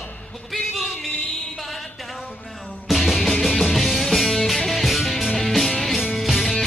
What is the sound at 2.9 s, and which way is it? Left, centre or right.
Music, centre.